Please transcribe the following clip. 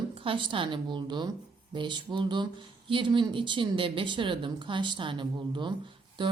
Kaç tane buldum? 5 buldum. 20'nin içinde 5 aradım. Kaç tane buldum?